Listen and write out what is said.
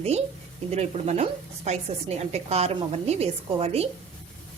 ఇందులో ఇప్పుడు మనం స్పైసెస్ని అంటే కారం అవన్నీ వేసుకోవాలి.